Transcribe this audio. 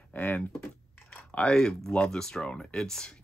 And I love this drone. It's